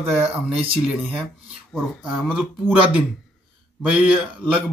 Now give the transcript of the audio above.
हमने एसी लेनी है। और मतलब पूरा दिन भाई लगभग।